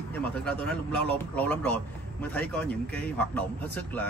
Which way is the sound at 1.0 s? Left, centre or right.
Centre.